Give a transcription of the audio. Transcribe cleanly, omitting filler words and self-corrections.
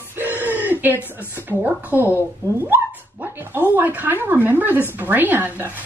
It's Sporcle. What? What? Oh, I kind of remember this brand.